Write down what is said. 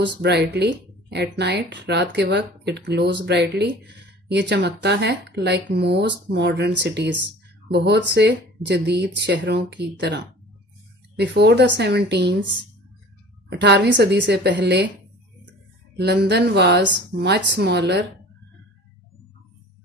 Brightly at night, रात के वक्त it glows brightly, ये चमकता है, like most modern cities, बहुत से जदीद शहरों की तरह। Before the 17th, 18वीं सदी से पहले, London was much smaller.